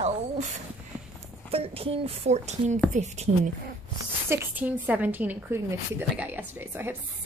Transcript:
12, 13, 14, 15, 16, 17, including the two that I got yesterday. So I have